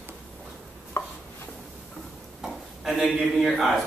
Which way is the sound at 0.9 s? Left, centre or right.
Left.